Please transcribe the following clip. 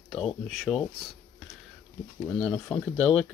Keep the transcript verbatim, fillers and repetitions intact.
Dalton Schultz. Ooh, and then a Funkadelic.